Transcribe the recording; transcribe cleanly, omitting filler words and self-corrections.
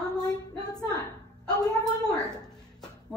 Online? No, it's not. Oh, we have one more.